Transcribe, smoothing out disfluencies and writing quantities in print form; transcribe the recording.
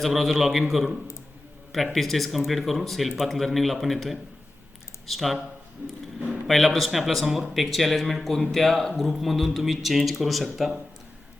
Browser log in करून practice taste complete करून self path लर्निंगला आपण येतो आहे. स्टार्ट. पहिला प्रश्न आहे आपल्यासमोर, टेक्स्टची अलाइनमेंट कोणत्या ग्रुपमधून तुम्ही चेंज करू शकता?